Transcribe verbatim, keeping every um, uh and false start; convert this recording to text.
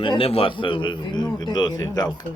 Не, не варто Ну, таке, ну, досить жалко.